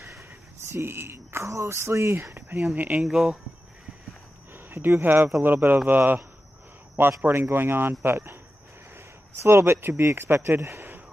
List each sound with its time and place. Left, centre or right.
0.7 s speech: right
2.6 s speech: right
3.1 s speech: centre
4.6 s speech: right
7.2 s speech: right